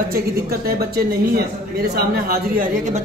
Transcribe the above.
बच्चे की दिक्कत है, बच्चे नहीं है, मेरे सामने हाजिरी आ रही है कि।